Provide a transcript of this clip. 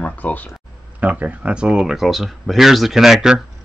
Closer. Okay, that's a little bit closer. But here's the connector.